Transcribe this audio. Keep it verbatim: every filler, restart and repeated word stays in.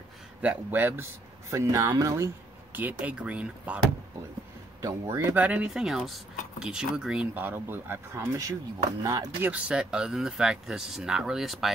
That webs phenomenally, get a green bottle blue. Don't worry about anything else. Get you a green bottle blue. I promise you, you will not be upset other than the fact that this is not really a spider.